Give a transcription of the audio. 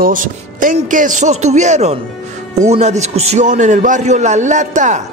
En que sostuvieron una discusión en el barrio La Lata.